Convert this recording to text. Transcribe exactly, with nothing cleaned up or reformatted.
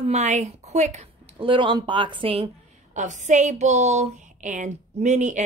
My quick little unboxing of Sable and Minnie.